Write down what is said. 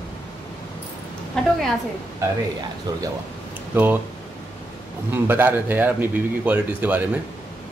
हटोगे यहाँ से। अरे यार छोड़, क्या हुआ? तो हम बता रहे थे यार अपनी बीवी की क्वालिटीज़ के बारे में।